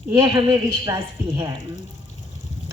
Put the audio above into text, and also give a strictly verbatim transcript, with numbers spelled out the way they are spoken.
ये हमें विश्वास भी है।